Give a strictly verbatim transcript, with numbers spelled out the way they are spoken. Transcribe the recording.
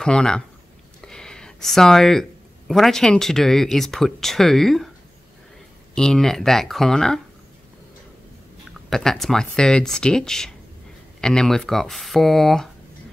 Corner. So what I tend to do is put two in that corner, but that's my third stitch, and then we've got four.